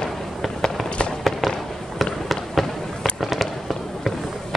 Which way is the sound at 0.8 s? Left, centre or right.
Left.